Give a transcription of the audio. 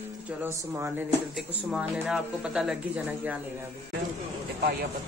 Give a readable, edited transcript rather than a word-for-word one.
चलो सामान लेने चलते, कुछ सामान लेना, आपको पता लग ही जाना क्या लेना है अभी।